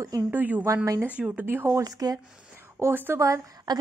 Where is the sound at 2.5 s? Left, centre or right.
Right.